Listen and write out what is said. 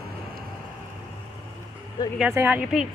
Look, you got to say hi to your peeps.